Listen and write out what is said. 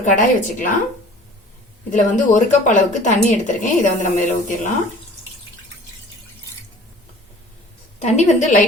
கடாய் வச்சுக்கலாம். இதில் வந்து 1 கப் அளவுக்கு தண்ணி எடுத்திருக்கேன். இதை வந்து நம்ம இதில் ஊற்றிடலாம். தண்ணி வந்து